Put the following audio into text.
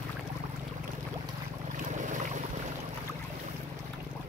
(no speech)